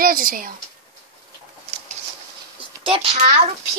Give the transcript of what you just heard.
뿌려주세요. 이때 바로.